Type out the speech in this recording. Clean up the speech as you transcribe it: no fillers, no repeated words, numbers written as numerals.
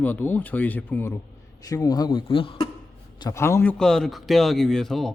도 저희 제품으로 시공하고 있고요. 자, 방음 효과를 극대화하기 위해서.